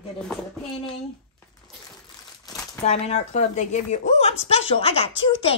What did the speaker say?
Get into the painting. Diamond Art Club, they give you, ooh, I'm special. I got two things.